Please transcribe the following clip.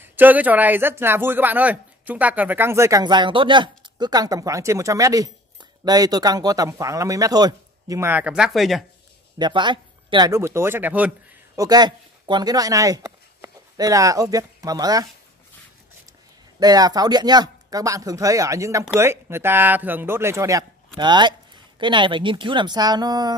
Chơi cái trò này rất là vui các bạn ơi. Chúng ta cần phải căng dây càng dài càng tốt nhá. Cứ căng tầm khoảng trên 100 m đi. Đây tôi căng có tầm khoảng 50 m thôi. Nhưng mà cảm giác phê nhỉ. Đẹp vãi. Cái này đốt buổi tối chắc đẹp hơn. Ok. Còn cái loại này, đây là ốp Việt, mở mở ra. Đây là pháo điện nhá. Các bạn thường thấy ở những đám cưới người ta thường đốt lên cho đẹp. Đấy. Cái này phải nghiên cứu làm sao nó.